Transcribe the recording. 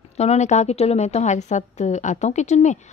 तो उन्होंने कहा कि चलो मैं तुम्हारे साथ आता हूँ किचन में।